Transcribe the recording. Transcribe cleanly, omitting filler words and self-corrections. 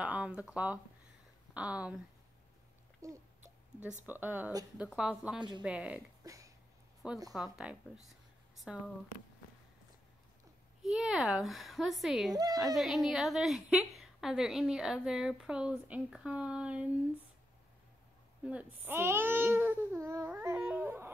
The cloth, the cloth laundry bag for the cloth diapers. So yeah, let's see. Are there any other pros and cons? Let's see.